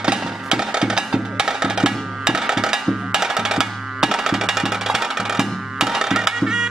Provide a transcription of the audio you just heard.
(no speech)